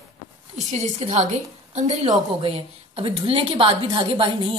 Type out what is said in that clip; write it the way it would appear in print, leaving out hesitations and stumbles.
इसके जिसके धागे अंदर ही लॉक हो गए हैं, अभी धुलने के बाद भी धागे बाहर नहीं।